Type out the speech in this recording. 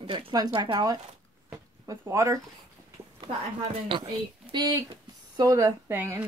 I'm gonna cleanse my palate with water that I have in a big soda thing. And